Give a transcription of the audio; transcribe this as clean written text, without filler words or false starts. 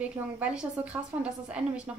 Weil ich das so krass fand, dass das Ende mich noch